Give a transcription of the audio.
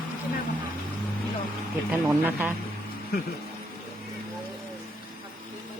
ติดถนนนะคะ